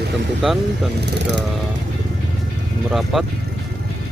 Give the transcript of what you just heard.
Ditentukan dan sudah merapat.